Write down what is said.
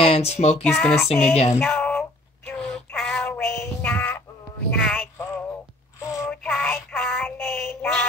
And Smokey's gonna sing again.